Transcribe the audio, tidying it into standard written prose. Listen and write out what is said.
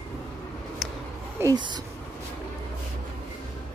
É isso.